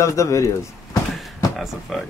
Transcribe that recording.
Loves the videos. That's a fact.